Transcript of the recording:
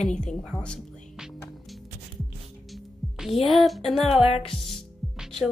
Anything possibly. Yep, and that'll actually.